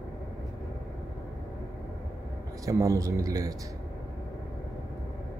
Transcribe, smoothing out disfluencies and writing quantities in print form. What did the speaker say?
Хотя ману замедляет.